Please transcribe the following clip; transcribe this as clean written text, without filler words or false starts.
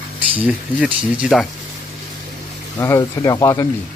一屉鸡蛋，然后称点花生米。